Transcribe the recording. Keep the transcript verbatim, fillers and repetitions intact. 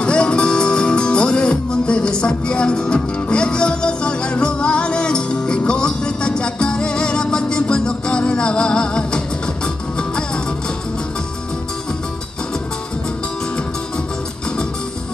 Por el monte de Santiago, que Dios los algarrobales, que encontré esta chacarera pa'l tiempo en los carnavales.